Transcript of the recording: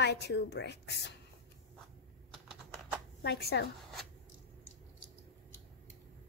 By 2 bricks. Like so.